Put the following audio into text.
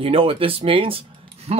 You know what this means?